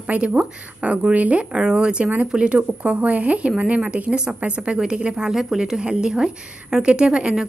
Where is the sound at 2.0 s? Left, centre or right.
Right.